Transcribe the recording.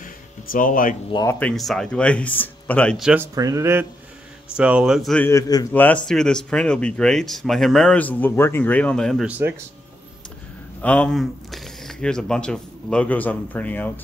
It's all like lopping sideways, but I just printed it. So let's see if it lasts through this print, it'll be great. My Hemera is working great on the Ender 6. Here's a bunch of logos I've been printing out.